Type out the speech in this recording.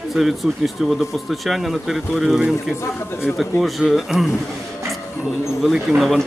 Це відсутністю водопостачання на територію ринку, також великим навантаженням.